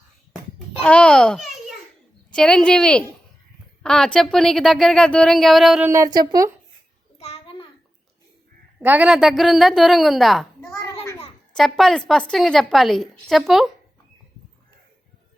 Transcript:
ఓ చిరంజీవి, చెప్పు, నీకు దగ్గరగా దూరంగా ఎవరెవరు ఉన్నారు చెప్పు. గగన దగ్గరుందా దూరంగా ఉందా? చెప్పాలి, స్పష్టంగా చెప్పాలి, చెప్పు.